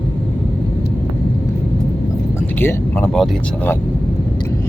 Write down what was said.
అందుకే మనం భగవద్గీత చదవాలి.